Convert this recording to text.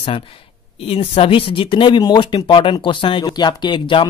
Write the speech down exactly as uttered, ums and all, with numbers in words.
इन सभी से जितने भी most important question है जो कि आपके एग्जाम।